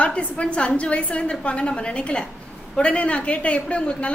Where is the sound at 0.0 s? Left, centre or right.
Left.